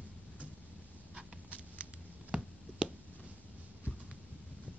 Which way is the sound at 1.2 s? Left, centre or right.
Right.